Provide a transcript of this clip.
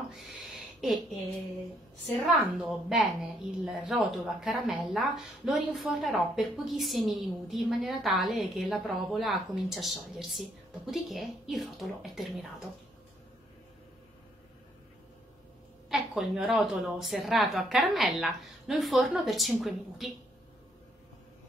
E serrando bene il rotolo a caramella lo rinfornerò per pochissimi minuti in maniera tale che la provola cominci a sciogliersi. Dopodiché il rotolo è terminato. Ecco il mio rotolo serrato a caramella, lo inforno per 5 minuti.